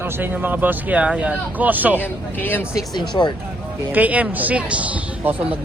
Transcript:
Ako sa inyo mga boski ha. Yan. Koso. KM6 in short. KM6. Koso.